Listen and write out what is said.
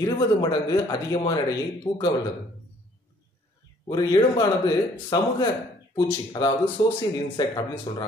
20 மடங்கு அதிகமான எடையை தூக்க வல்லது. ஒரு எறும்பானது சமூக பூச்சி, அதாவது சோசியல் இன்செக்ட் அப்படின்னு சொல்றாங்க.